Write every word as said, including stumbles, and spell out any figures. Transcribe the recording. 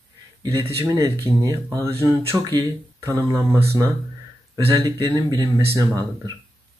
İletişimin etkinliği alıcının çok iyi tanımlanmasına, özelliklerinin bilinmesine bağlıdır.